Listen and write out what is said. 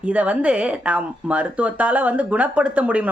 இதை வந்து நாம் மருத்துவத்தால் வந்து குணப்படுத்த முடியும்.